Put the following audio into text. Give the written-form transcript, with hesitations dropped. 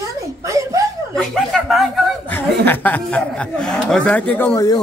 Vaya al baño. Le decía. O sea que como dijo.